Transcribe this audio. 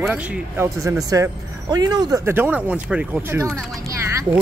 What actually else is in the set? Oh, you know, the donut one's pretty cool too. The donut one, yeah.